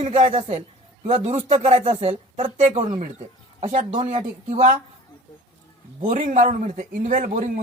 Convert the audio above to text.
करायचं असेल किंवा दुरुस्त करायचं असेल तर ते करून मिळते. अशा दोन या ठिकाणी किंवा बोरिंग मारून मिळते, इनवेल बोरिंग.